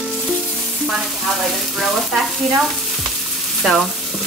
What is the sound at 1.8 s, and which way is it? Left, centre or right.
Frying, centre.